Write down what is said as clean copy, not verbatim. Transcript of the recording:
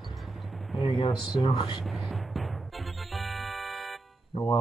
There you go, Stu. You're welcome.